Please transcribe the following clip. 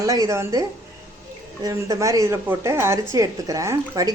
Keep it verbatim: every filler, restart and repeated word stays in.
நல்லா இதை வந்து இந்த மாதிரி இதில் போட்டு அரிச்சு எடுத்துக்கிறேன். வடி.